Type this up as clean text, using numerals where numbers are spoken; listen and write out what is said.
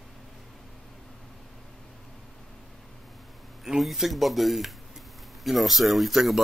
When you think about the, you know what I'm saying, when you think about